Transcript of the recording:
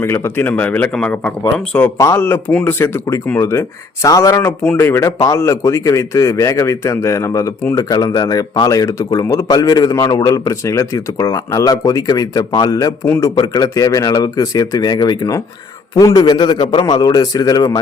பற்றி நம்ம விளக்கமாக பார்க்க போகிறோம். ஸோ பாலில் பூண்டு சேர்த்து குடிக்கும் பொழுது சாதாரண பூண்டை விட பாலில் கொதிக்க வைத்து வேக வைத்து அந்த நம்ம அந்த பூண்டு கலந்த அந்த பாலை எடுத்துக்கொள்ளும் போது பல்வேறு விதமான உடல் பிரச்சனைகளை தீர்த்து கொள்ளலாம். நல்லா கொதிக்க வைத்த பாலில் பூண்டு பற்களை தேவையான அளவுக்கு சேர்த்து வேக வைக்கணும். பூண்டு வெந்ததுக்கப்புறம் அதோடு சிறிதளவு